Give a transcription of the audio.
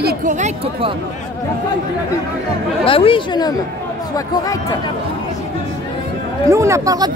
Correct, quoi. Bah oui, jeune homme, sois correct. Nous, on n'a pas le droit de